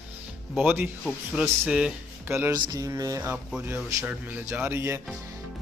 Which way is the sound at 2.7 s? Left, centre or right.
Right.